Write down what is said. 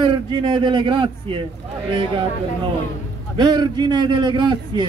Vergine delle Grazie, prega per noi. Vergine delle Grazie.